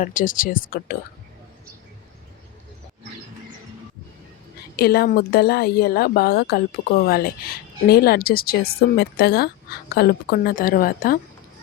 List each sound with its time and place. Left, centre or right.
0.0 s speech: left
4.8 s a woman's voice: left